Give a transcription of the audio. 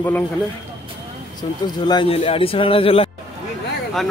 ᱵᱚᱞᱚᱱ ᱠᱟᱱᱟ᱾ ᱥᱚᱱᱛᱳᱥ ᱡᱷᱚᱞᱟᱭ ᱧᱮᱞᱮᱜᱼᱟ, ᱟᱹᱰᱤ ᱥᱮᱬᱟ ᱡᱷᱚᱞᱟ᱾ ᱟᱨ।